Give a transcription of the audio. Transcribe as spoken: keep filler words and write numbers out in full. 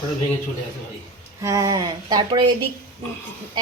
ভেঙে চলে আসে ভাই। হ্যাঁ, তারপরে এদিক।